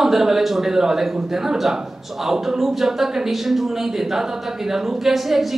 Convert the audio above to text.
अंदर वाले छोटे दरवाजे खुलते हैं ना बेटा। सो आउटर लूप जब तक कंडीशन ट्रू नहीं देता तब तक इनर लूप कैसे।